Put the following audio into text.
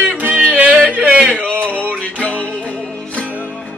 Me, yeah, Holy Ghost.